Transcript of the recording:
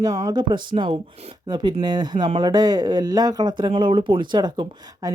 ആകെ പ്രശ്നമാവും. പിന്നെ നമ്മളുടെ എല്ലാ കളത്തരങ്ങളും അവൾ പൊളിച്ചടക്കും.